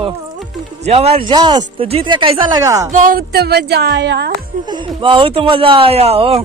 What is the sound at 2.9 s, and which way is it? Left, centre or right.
A woman's voice, right.